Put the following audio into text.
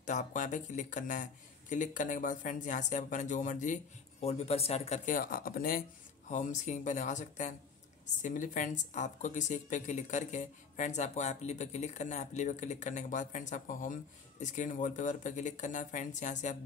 तो आपको यहाँ पे क्लिक करना है। क्लिक करने के बाद फ्रेंड्स यहाँ से आप अपना जो मर्जी वॉलपेपर सेट करके अपने होम स्क्रीन पर लगा सकते हैं। सिंपली फ्रेंड्स आपको किसी एक पे क्लिक करके फ्रेंड्स आपको एप्ली पे क्लिक करना है। एप्ली पे क्लिक करने के बाद फ्रेंड्स आपको home screen wallpaper पे क्लिक करना है। फ्रेंड्स यहाँ से आप।